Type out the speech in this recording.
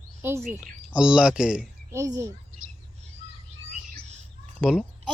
এই যে। আল্লাহকে। এই যে। বলো।